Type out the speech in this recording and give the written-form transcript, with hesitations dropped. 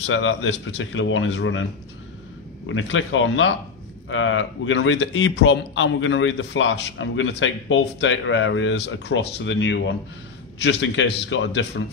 Set that this particular one is running. We're going to click on that. We're going to read the EEPROM and we're going to read the flash, and we're going to take both data areas across to the new one, just in case it's got a different